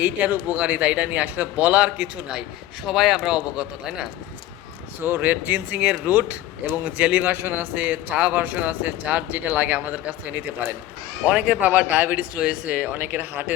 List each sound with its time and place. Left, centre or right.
0.0 s a man's voice: right
4.9 s a man's voice: right